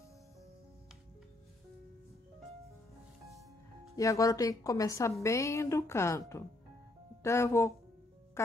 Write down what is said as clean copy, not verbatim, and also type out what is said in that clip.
E agora eu tenho que começar bem do canto. Então, eu vou